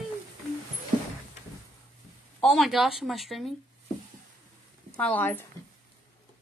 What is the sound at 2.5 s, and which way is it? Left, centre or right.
Speech, centre.